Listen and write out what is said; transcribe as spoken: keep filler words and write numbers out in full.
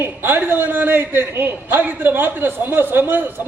ಆಡಿದವ ನಾನೇ ಇದ್ದೇನೆ. ಹಾಗಿದ್ರೆ ಮಾತಿನ ಸಮ ಸಮ.